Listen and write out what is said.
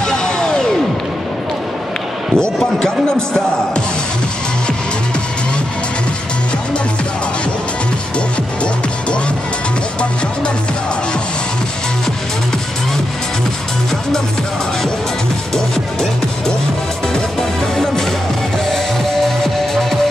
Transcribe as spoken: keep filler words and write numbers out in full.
오빤 강남스타일. 강남스타일. 오빤 강남스타일. 강남스타일. 오빤 강남스타일.